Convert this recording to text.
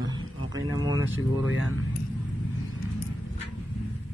Okay na muna siguro yan.